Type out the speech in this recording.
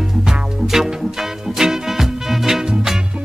(no speech)